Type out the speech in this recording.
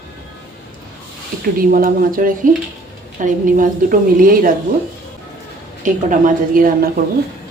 একটু ডিমওয়ালা মাছও রাখি, আর এমনি মাছ দুটো মিলিয়েই রাখবো। এই কটা মাছ আজকে রান্না করব।